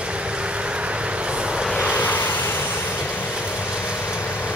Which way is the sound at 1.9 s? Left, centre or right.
Left.